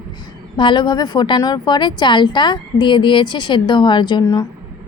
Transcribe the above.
ভালোভাবে ফোটানোর পরে চালটা দিয়ে দিয়েছে সেদ্ধ হওয়ার জন্য।